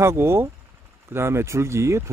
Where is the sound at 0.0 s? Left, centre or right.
Right.